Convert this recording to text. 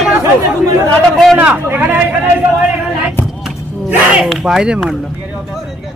ও বাইরে মারলো।